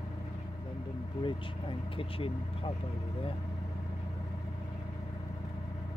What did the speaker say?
London Bridge and Kitchen pub over there.